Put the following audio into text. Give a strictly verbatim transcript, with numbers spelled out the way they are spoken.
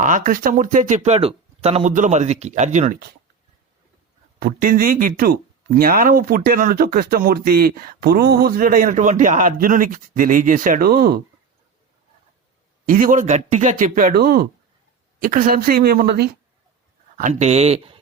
ఆ కృష్ణమూర్తే చెప్పాడు తన ముద్దుల మరిదికి అర్జునుడికి, పుట్టింది గిట్టు, జ్ఞానము పుట్టెననుచు కృష్ణమూర్తి పురుహూతుడైనటువంటి ఆ అర్జునునికి తెలియజేశాడు. ఇది కూడా గట్టిగా చెప్పాడు. ఇక్కడ సంశయం ఏమున్నది అంటే?